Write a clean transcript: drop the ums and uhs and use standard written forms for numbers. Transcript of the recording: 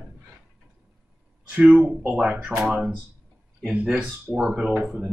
2 electrons in this orbital for the